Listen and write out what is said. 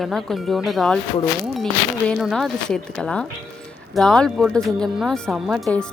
கொஞ்சோண்டு இறால் போடுவோம். நீங்களும் வேணும்னா அது சேர்த்துக்கலாம். இறால் போட்டு செஞ்சோம்னா செம்ம.